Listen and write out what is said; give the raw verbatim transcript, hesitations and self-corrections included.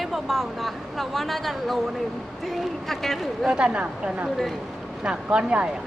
เบาๆนะ เราว่าน่าจะโลนึงจริงอะแกถือ เออแต่หนักแต่หนัก ดูดิ หนักก้อนใหญ่อะ